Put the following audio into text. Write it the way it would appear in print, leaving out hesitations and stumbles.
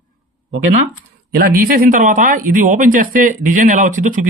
ఓకేనా? ఇలా గీసేసిన తర్వాత ఇది ఓపెన్ చేస్తే డిజైన్ ఎలా వచ్చిందో చూపిస్తాను.